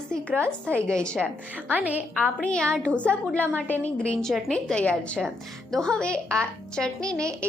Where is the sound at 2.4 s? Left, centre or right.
Centre.